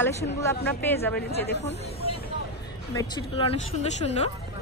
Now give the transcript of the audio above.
কালেকশনগুলো আপনারা পেয়ে যাবেন। এই যে দেখুন বেডশিটগুলো অনেক সুন্দর সুন্দর।